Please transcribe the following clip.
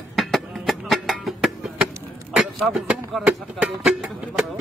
ساکوں زوم کر سکتا۔